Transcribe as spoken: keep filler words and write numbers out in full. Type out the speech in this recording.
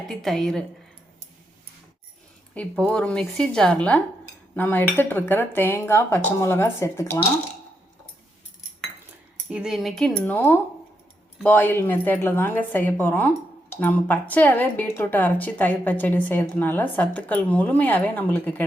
தயிர். இப்போது ஒரு மிக்சி ஜாரில் நம்ம எடுத்துகிட்டு இருக்கிற தேங்காய், பச்சை மிளகா சேர்த்துக்கலாம். இது இன்றைக்கி நோ பாயில் மெத்தடில் தாங்க செய்ய போகிறோம். நம்ம பச்சையாகவே பீட்ரூட்டை அரைச்சி தயிர் பச்சடி செய்கிறதுனால சத்துக்கள் முழுமையாகவே நம்மளுக்கு.